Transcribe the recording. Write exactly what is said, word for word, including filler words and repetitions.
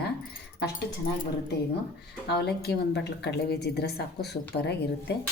ಅಷ್ಟು ಚೆನ್ನಾಗಿ ಬರುತ್ತೆ ಇದು. ಅವಲಕ್ಕಿ ಒಂದು ಬಟ್ಲು ಕಡಲೆ ಬೀಜ ಇದ್ದರೆ ಸಾಕು, ಸೂಪರಾಗಿರುತ್ತೆ.